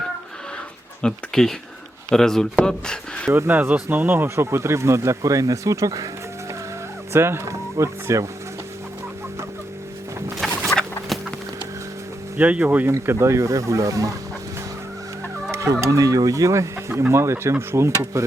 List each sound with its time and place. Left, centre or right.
1.0 s speech: centre
3.3 s speech: right
7.1 s speech: right
10.4 s a sound: centre
12.4 s speech: right
13.1 s speech: right
15.5 s speech: right
17.9 s speech: right